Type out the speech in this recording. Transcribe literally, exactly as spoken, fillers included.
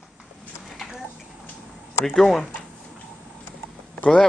Where you going? Go that